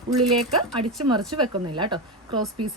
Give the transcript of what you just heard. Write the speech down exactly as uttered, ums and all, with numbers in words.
ഉള്ളിലേക്ക് അടിച്ചു മറിച്ച് വെക്കുന്നില്ല കേട്ടോ. Cross piece.